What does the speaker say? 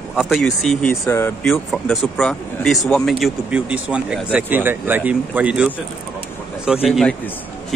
After you see his build from the Supra, this what make you to build this one exactly like him, what he do? So he Same like this.